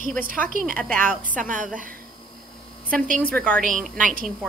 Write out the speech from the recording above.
He was talking about some things regarding 1914.